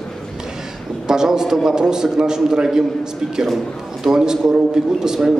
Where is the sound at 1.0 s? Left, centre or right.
Centre.